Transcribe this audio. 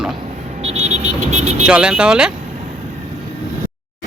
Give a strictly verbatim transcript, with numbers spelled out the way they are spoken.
চলেন তাহলে।